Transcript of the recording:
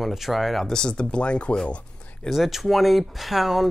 I'm gonna try it out. This is the Blanquil. It's a 20-pound